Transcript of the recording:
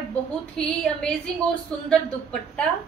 बहुत ही अमेजिंग और सुंदर दुपट्टा।